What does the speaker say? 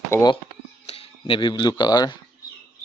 ক'ব, navy blue colour.